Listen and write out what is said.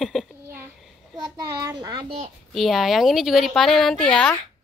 Iya, buat dalam adek. Iya, yang ini juga dipanen nanti ya.